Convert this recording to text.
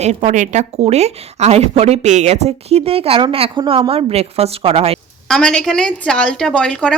এরপরে এটা করে আর এরপরে পেয়ে গেছে খিদে, কারণ এখনও আমার ব্রেকফাস্ট করা হয়। আমার এখানে চালটা বয়েল করা।